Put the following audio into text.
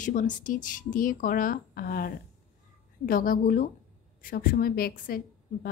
Chiffon stitch দিয়ে করা, আর ডগাগুলো সবসময় ব্যাক সাইড বা।